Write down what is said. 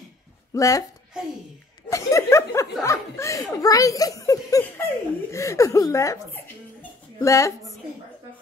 Left. Hey. Right. Left. Left.